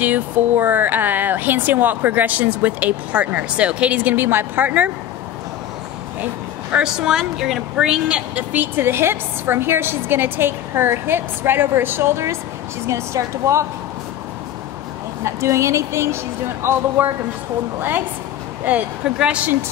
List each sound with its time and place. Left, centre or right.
0.0 s speech: right
6.7 s speech: centre
8.5 s a woman's voice: right
15.2 s a woman's voice: right
18.7 s speech: centre